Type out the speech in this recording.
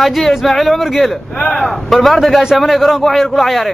Iyo Ismaaciil Cumar Geele barbaarta gaashaaman ee garoonka wax yar kula ciyaareen.